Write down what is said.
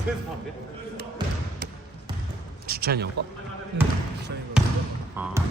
주찬이 형 거? 응. 주찬이가. 아.